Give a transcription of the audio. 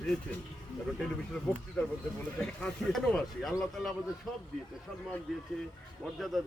পেয়েছেন, কারণ টেলিভিশনের বক্তৃতার মধ্যে বলেছেন ফাঁসি কেন আসি, আল্লাহ তাআলা আমাদের সব দিয়েছে, সম্মান দিয়েছে, মর্যাদা।